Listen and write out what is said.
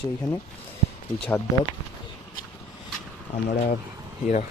এইখানে এই ছাদদার আমরা এরা।